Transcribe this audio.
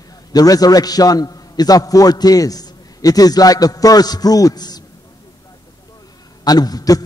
The resurrection is a foretaste. It is like the first fruits. And the